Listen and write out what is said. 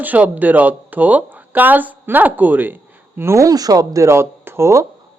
শব্দের অর্থ কাজ না করে। নুম শব্দের অর্থ।